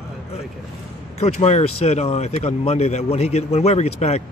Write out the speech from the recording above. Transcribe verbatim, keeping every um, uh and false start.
Coach Meyer said, uh, I think on Monday, that when he get when Weber gets back,